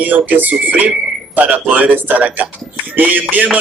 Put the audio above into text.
Que sufrir para poder estar acá. Y enviemos.